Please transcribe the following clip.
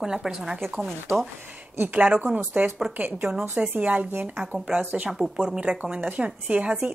Con la persona que comentó y claro con ustedes, porque yo no sé si alguien ha comprado este shampoo por mi recomendación. Si es así,